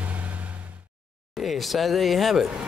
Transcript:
Yeah, so there you have it.